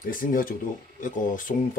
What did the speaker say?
你先可以做到一個鬆。